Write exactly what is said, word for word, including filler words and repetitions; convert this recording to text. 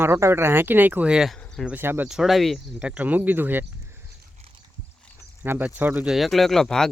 Rotavator હાંકી નાખ્યું છે અને પછી આ બાજુ છોડાવી અને ટ્રેક્ટર મૂકી દીધું છે. અને આ બાજુ છોડું જો એકલો એકલો ભાગ.